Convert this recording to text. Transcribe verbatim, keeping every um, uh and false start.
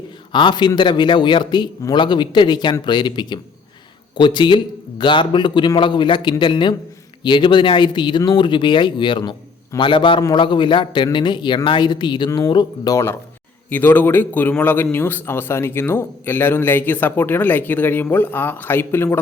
ആഭ്യന്തര വില ഉയർത്തി മുളക് വിറ്റഴിക്കാൻ പ്രേരിപ്പിക്കും. കൊച്ചിയിൽ ഗാർബിൾഡ് കുരുമുളക് വില കിൻഡലിന് എഴുപതിനായിരത്തി ഇരുന്നൂറ് രൂപയായി ഉയർന്നു. മലബാർ മുളക് വില ടണ്ണിന് എണ്ണായിരത്തി ഇരുന്നൂറ് ഡോളർ. ഇതോടുകൂടി കുരുമുളക് ന്യൂസ് അവസാനിക്കുന്നു. എല്ലാവരും ലൈക്ക് ചെയ്ത് സപ്പോർട്ട് ചെയ്യണം. ലൈക്ക് ചെയ്ത് കഴിയുമ്പോൾ ആ ഹൈപ്പിലും കൂടെ.